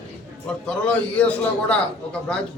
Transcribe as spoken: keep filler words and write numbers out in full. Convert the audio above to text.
వారు త్వరలో యుఎస్లో కూడా ఒక బ్రాంచ్.